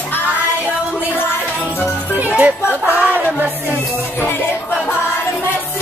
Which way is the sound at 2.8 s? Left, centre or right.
Right.